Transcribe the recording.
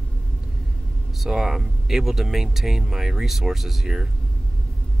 So I'm able to maintain my resources here.